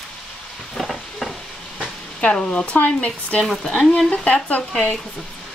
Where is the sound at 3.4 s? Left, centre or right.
Centre.